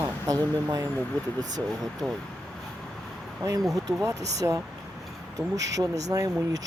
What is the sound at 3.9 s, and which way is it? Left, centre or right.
Speech, right.